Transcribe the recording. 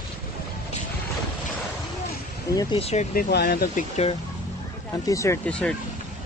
Yung t-shirt, be, kuha na to picture. Ang t-shirt, t-shirt.